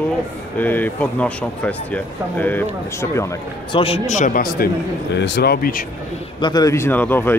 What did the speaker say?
Podnoszą kwestię szczepionek. Coś trzeba z tym zrobić. Dla Telewizji Narodowej.